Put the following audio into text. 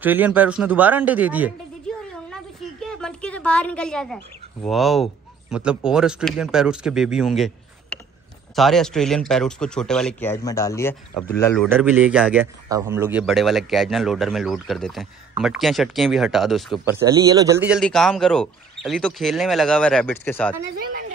Australian parrots ने दोबारा अंडे दे दिए। अंडे दे दिए और अंडा भी ठीक है, मटके से बाहर निकल जाता है। वाओ, मतलब और ऑस्ट्रेलियन पैरोट्स के बेबी होंगे। सारे ऑस्ट्रेलियन पैरोट्स को छोटे वाले कैज में डाल लिया। अब्दुल्ला लोडर भी लेके आ गया। अब हम लोग ये बड़े वाले कैज ना लोडर में लोड कर देते हैं। मटकियाँ शटकियाँ भी हटा दो उसके ऊपर से। अली ये लो, जल्दी जल्दी काम करो। अली तो खेलने में लगा हुआ है रैबिट्स के साथ।